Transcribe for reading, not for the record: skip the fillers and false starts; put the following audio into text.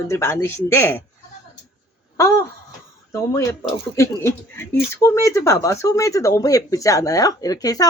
분들 많으신데, 너무 예뻐, 고객님. 이 소매도 봐봐. 소매도 너무 예쁘지 않아요? 이렇게 해서.